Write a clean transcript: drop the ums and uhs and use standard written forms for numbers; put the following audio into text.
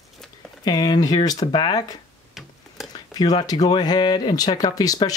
And here's the back. If you'd like to go ahead and check out these special